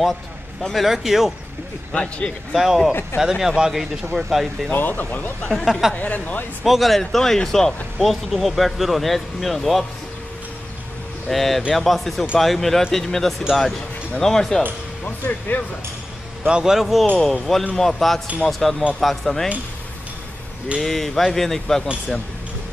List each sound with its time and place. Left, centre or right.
0.6 s speech: centre
2.5 s speech: centre
2.9 s speech: left
3.2 s speech: centre
4.7 s speech: left
5.7 s speech: centre
5.9 s speech: left
6.6 s speech: centre
11.2 s speech: centre
15.0 s speech: left
16.4 s speech: centre
17.2 s speech: centre
20.8 s speech: centre